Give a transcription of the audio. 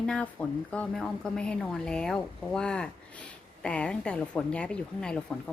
หน้าฝนก็แม่อ้อมก็ไม่ให้นอนแล้ว เพราะว่า แต่ตั้งแต่หลบฝนย้ายไปอยู่ข้างในหลบฝนก็